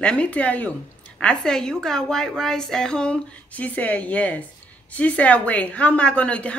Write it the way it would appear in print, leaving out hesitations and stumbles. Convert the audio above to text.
Let me tell you. I said, you got white rice at home? She said, yes. She said, wait, how am I gonna